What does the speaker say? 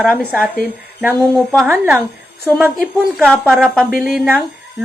Marami sa atin nangungupahan lang. So mag-ipon ka para pambili ng